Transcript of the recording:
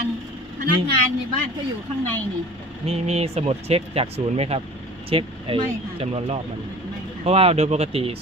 พนักงานในบ้านก็อยู่ข้างในนี่ มีสมุดเช็คจากศูนย์ไหมครับ เช็คไอ้ ไม่ค่ะ จำนวนรอบมัน ไม่ค่ะ เพราะว่าโดยปกติ